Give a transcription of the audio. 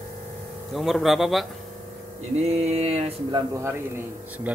Umur berapa, Pak? Ini 90 hari ini.